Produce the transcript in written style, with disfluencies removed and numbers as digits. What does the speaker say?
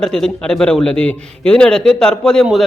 தேர்தல் நடைபெற உள்ளது. இதனையடுத்து தற்போதைய முதல்வர்.